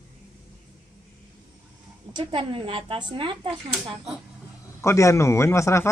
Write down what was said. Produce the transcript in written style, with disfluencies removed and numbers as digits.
Itu karena natas-natas Mas Rafa. Kok dianuin Mas Rafa?